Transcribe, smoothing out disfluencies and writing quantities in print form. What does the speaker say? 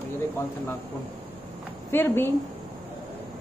मेरे कौन से नाखून? फिर भी।